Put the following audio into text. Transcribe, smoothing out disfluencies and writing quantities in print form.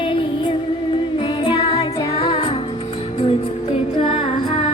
തെളിയുന്ന രാജാ മുത്ത് ത്വാഹ.